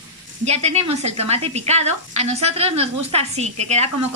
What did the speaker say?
Ya tenemos el tomate picado. A nosotros nos gusta así, que queda como